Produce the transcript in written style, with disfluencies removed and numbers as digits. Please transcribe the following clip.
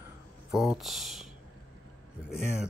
Volts and amps.